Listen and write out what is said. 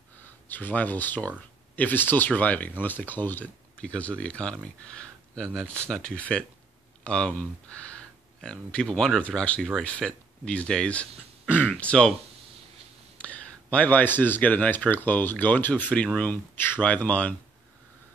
Survival store. If it's still surviving, unless they closed it because of the economy, then that's not too fit. And people wonder if they're actually very fit these days. So my advice is get a nice pair of clothes, go into a fitting room, try them on.